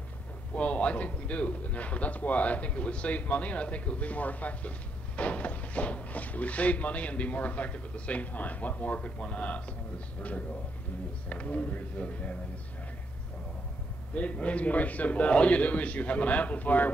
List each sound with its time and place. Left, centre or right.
0.6 s speech: left
14.1 s speech: left